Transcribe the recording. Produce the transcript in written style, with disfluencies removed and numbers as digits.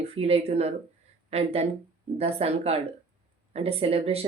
Feel అవుతున్నారు. And then the sun card అంటే celebration.